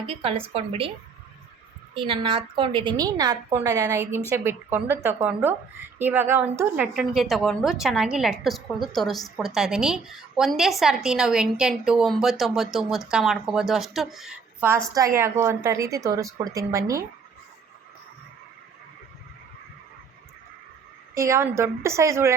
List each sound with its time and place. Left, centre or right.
0.1 s a woman's voice: right
2.0 s a woman's voice: right
21.2 s speech: centre